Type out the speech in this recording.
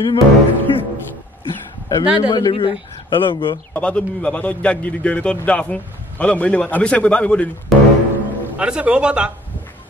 Mímọ́ ẹ̀mí mímọ́ lè wí Ọlọ́run gbọ́. Bàbá tó bí mi, bàbá tó já gidi gẹrin tó dáa fún Ọlọ́run gbọ́ ilé wa àbí sẹ́ńpẹ́ bá mi bóde ni. Àní sẹ́ńpẹ́ wọ́n bàtà.